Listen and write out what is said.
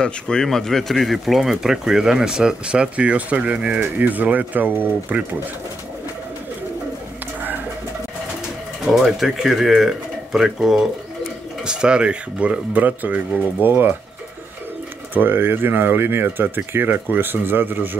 Koji ima dve, tri diplome preko 11 sati i ostavljen je iz leta u priplod. Ovaj tekir je preko starih bratovih golubova. To je jedina linija ta tekira koju sam zadržao.